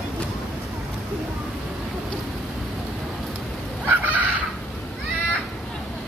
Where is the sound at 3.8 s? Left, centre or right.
Right.